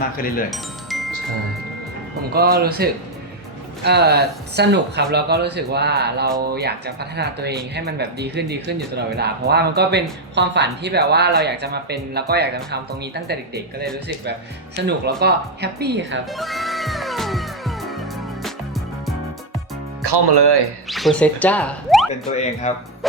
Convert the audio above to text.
มากขึ้นเรื่อยๆครับ ใช่ ผมก็รู้สึก สนุกครับแล้วก็รู้สึกว่าเราอยากจะพัฒนาตัวเองให้มันแบบดีขึ้นดีขึ้นอยู่ตลอดเวลา เพราะว่ามันก็เป็นความฝันที่แบบว่าเราอยากจะมาเป็นแล้วก็อยากจะมาทำตรงนี้ตั้งแต่เด็ก ๆ ก็เลยรู้สึกแบบสนุกแล้วก็ happy ครับ เข้ามาเลย PERSES จ้า เป็นตัวเองครับ